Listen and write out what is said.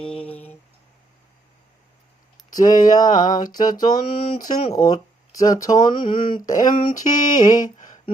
จะยากจะจนถึงอดจะทนเต็มที่